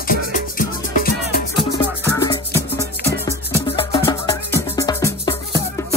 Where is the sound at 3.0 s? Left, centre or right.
Left.